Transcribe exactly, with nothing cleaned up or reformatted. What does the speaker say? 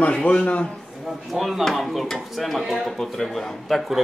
Máš voľna? Voľna mám, koľko chcem a koľko potrebujem. Takú.